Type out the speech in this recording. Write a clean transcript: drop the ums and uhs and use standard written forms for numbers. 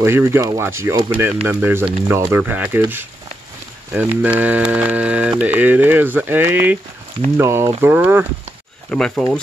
But here we go. Watch, you open it and then there's another package. And then it is another. And my phone.